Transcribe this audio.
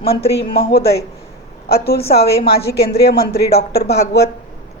मंत्री महोदय अतुल सावे, माजी केंद्रीय मंत्री डॉक्टर भागवत.